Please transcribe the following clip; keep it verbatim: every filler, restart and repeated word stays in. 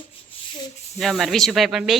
જો અમારે વિશુભાઈ પણ બે.